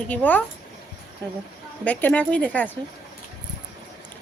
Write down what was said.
থাকিব। ৰ'ব, back camera কৰি দেখাই আছোঁ।